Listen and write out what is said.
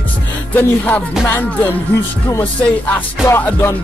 Then you have Mandem who scream and say I started on.